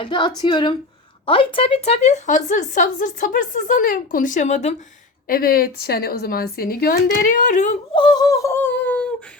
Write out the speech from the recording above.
Atıyorum. Ay tabii tabii, hazır sabırsızlanıyorum, konuşamadım. Evet Şani, o zaman seni gönderiyorum. Oho!